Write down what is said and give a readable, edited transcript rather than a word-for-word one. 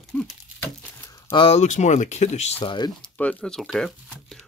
Looks more on the kiddish side, but that's okay.